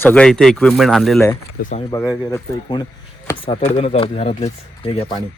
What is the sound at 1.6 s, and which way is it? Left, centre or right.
Speech, left.